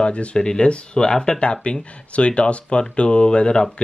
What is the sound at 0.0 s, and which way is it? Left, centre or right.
Speech, left.